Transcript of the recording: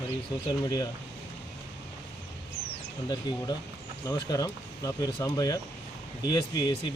మరియు social media అందరికీ కూడా నమస్కారం. నా పేరు సాంబయ్య, డిఎస్పి ఏసీబీ.